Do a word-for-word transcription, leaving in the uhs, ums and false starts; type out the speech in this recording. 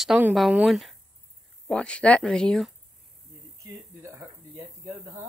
Stung by one. Watch that video. Did it, did it hurt? Did you have to go to the hospital?